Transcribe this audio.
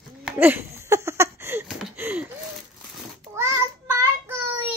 Wow, sparkly!